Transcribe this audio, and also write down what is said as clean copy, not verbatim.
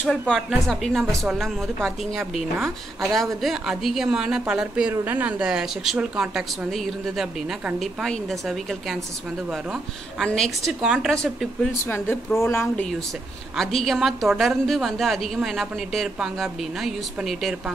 Sexual partners அப்படின்னு நம்ம சொல்லும் போது பார்த்தீங்க அப்படின்னா, அதாவது அதிகமான பலர் பேருடன் அந்த செக்ஷுவல் கான்டாக்ட்ஸ் வந்து இருந்தது அப்படின்னா கண்டிப்பாக இந்த சர்விக்கல் கேன்சர்ஸ் வந்து வரும். And next contraceptive bills வந்து ப்ரோலாங்டு யூஸ், அதிகமாக தொடர்ந்து வந்து அதிகமாக என்ன பண்ணிகிட்டே இருப்பாங்க அப்படின்னா யூஸ் பண்ணிகிட்டே இருப்பாங்க.